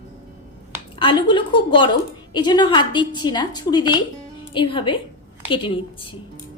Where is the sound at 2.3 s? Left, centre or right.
Centre.